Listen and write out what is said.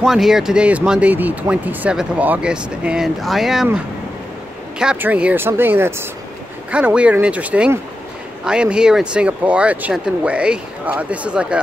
One here. Today is Monday, the 27th of August, and I am capturing here something that's kind of weird and interesting. I am here in Singapore at Shenton Way. This is like a